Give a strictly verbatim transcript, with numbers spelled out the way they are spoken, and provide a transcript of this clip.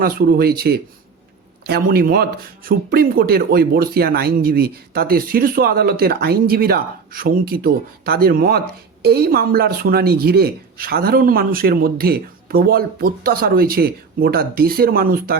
শুরু হয়েছে, এমনই মত সুপ্রিম কোর্টের ওই বর্ষিয়ান আইনজীবী। তাতে শীর্ষ আদালতের আইনজীবীরা শঙ্কিত। তাদের মত, এই মামলার শুনানি ঘিরে সাধারণ মানুষের মধ্যে প্রবল প্রত্যাশা রয়েছে, গোটা দেশের মানুষ তা।